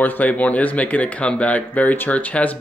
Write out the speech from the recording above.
North Claiborne is making a comeback. Berry Church has